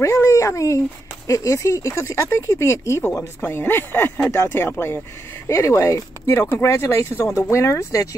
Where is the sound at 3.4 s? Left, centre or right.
Left.